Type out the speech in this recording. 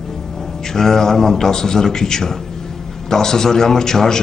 Չէ, Արման, 10,000-ը քիչ է։ 10,000-ի համար չարժե։